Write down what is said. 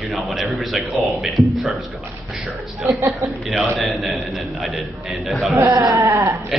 You're not one. Everybody's like, oh man, Trevor's gone for sure. It's done. You know, and then I did, and I thought it was.